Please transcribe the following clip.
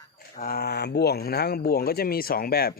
บ่วงนะครับบ่วงก็จะมี 2 แบบ